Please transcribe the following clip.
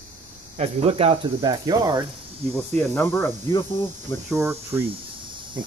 As we look out to the backyard, you will see a number of beautiful mature trees.